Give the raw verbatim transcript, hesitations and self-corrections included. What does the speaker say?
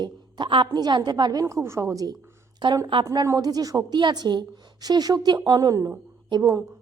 তা আপনি জানতে পারবেন খুব সহজেই, কারণ আপনার মধ্যে যে শক্তি আছে সেই শক্তি অনন্য এবং।